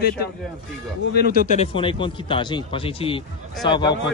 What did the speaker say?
Vou ver no teu telefone aí quanto que tá, gente, pra gente salvar o contato.